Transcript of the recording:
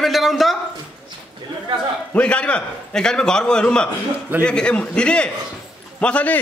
लिएर आउनु त। उही गाडीमा, ए गाडीमा घर रुममा। ए दिदी मसली।